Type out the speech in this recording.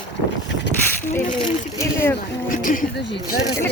Или Підождіть, зараз.